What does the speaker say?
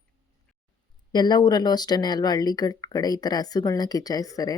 ಎಲ್ಲ ಊರಲ್ಲೂ ಅಷ್ಟೇ ಅಲ್ವಾ, ಹಳ್ಳಿ ಕಡೆ ಈ ಥರ ಹಸುಗಳನ್ನ ಕಿಚಾಯಿಸ್ತಾರೆ.